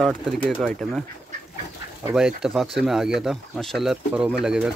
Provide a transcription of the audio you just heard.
8 तरीके का आइटम है। और भाई इत्तेफाक से मैं आ गया था, माशाल्लाह परों में लगे हुए।